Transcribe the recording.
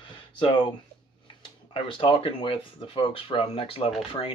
So I was talking with the folks from NexLevel